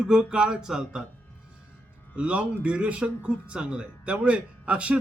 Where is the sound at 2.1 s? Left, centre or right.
Right.